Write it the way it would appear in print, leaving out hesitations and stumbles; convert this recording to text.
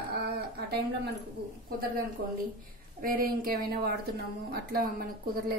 ఆ టైంలో మనకు కుదరదు అనుకోండి, వేరే ఇంకేమైనా వాడుతున్నాము అట్లా మనకు కుదరలేదు.